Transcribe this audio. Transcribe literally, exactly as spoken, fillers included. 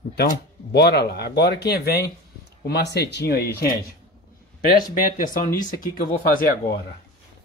Então, bora lá. Agora quem vem o macetinho aí, gente. Preste bem atenção nisso aqui que eu vou fazer agora.